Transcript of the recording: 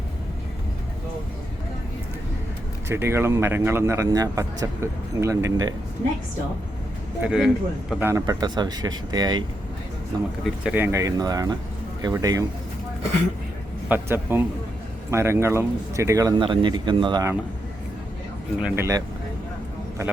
ചെടികളും മരങ്ങളും നിറഞ്ഞ പച്ചപ്പ് ഇംഗ്ലണ്ടിന്റെ ഒരു പ്രധാനപ്പെട്ട സവിശേഷതയായി നമുക്ക് തിരിച്ചറിയാൻ കഴിയുന്നതാണ്. എവിടെയും പച്ചപ്പും മരങ്ങളും ചെടികളും നിറഞ്ഞിരിക്കുന്നതാണ് ഇംഗ്ലണ്ടിലെ പല.